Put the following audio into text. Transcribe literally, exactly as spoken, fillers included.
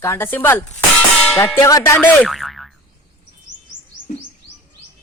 గంట సింబల్ గట్టిగా కొట్టండి.